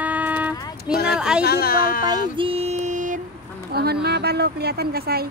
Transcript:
Minal aidin wal faizin. Mohon maaf, halo, kelihatan gak, say?